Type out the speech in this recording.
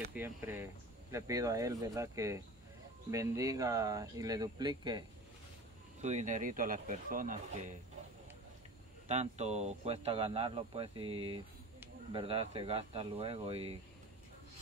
Siempre le pido a él, ¿verdad?, que bendiga y le duplique su dinerito a las personas que tanto cuesta ganarlo, pues, y, ¿verdad?, se gasta luego y.